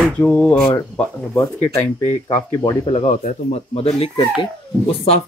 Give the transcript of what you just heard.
जो बर्थ के टाइम पे काफ के बॉडी पे लगा होता है तो मदर लिक करके वो साफ।